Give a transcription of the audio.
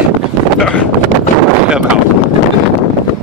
Come out.